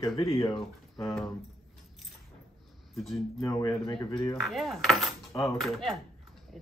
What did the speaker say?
A video. Did you know we had to make a video? Yeah. Oh, okay. Yeah.